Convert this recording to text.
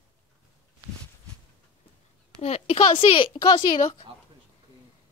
You can't see it. You can't see it, look.